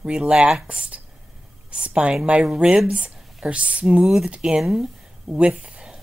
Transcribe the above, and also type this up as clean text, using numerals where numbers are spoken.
Relaxed spine. My ribs are smoothed in with